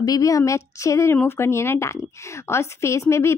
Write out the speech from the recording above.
अभी भी हमें अच्छे से रिमूव करनी है ना टैनिंग, और फेस में भी।